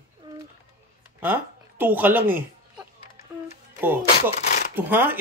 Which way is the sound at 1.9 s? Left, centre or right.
Centre.